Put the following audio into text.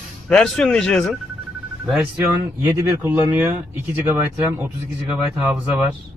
Versiyon ne cihazın? Versiyon 7.1 kullanıyor. 2 GB RAM, 32 GB hafıza var.